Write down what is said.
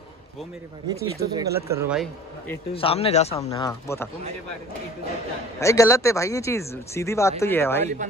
वो मेरे बारे ये चीज़ तो तुम गलत कर रहे हो भाई, सामने जा, सामने। हाँ वो था वो मेरे बारे में A to Z जानता है। भाई, गलत है भाई ये चीज़, सीधी बात तो ये है भाई।